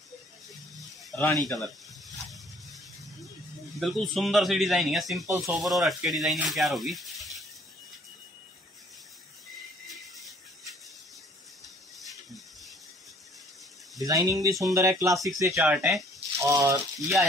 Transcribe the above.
रानी colour, बिल्कुल सुंदर सी designing है, सिंपल सोबर और हटके डिजाइनिंग तैयार होगी। डिजाइनिंग भी सुंदर है, क्लासिक से चार्ट है। और ये आ